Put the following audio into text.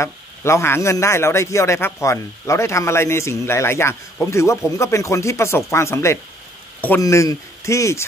เราหาเงินได้เราได้เที่ยวได้พักผ่อน เราได้ทำอะไรในสิ่งหลาย ๆ อย่าง ผมถือว่าผมก็เป็นคนที่ประสบความสำเร็จ คนหนึ่งที่